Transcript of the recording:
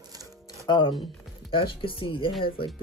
As you can see, it has like